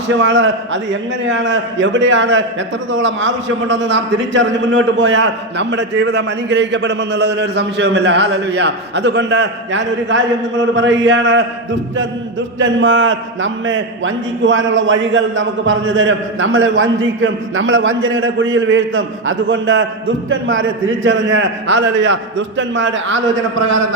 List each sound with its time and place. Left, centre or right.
0.2 s a man's voice: right